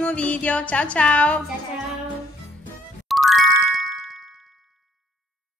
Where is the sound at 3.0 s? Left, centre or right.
Centre.